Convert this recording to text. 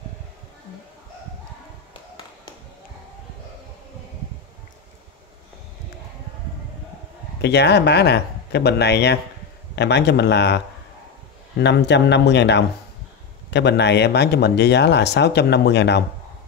Cái giá em bán nè, cái bình này nha, em bán cho mình là 550.000 đồng. Cái bình này em bán cho mình với giá là 650.000 đồng.